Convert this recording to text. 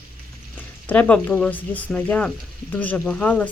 Треба було, звісно, я дуже вагалася.